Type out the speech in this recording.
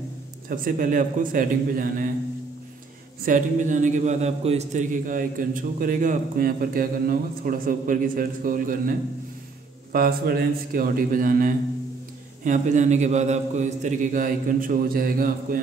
सबसे पहले आपको सेटिंग पे जाना है। सेटिंग पे जाने के बाद आपको इस तरीके का आइकन शो करेगा। आपको यहाँ पर क्या करना होगा, थोड़ा सा ऊपर की साइड स्क्रॉल करना है, password and security पे जाना है। यहाँ पे जाने के बाद आपको इस तरीके का आइकन शो हो जाएगा। आपको।